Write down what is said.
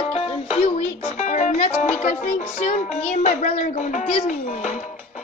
In a few weeks, or next week I think, soon, me and my brother are going to Disneyland.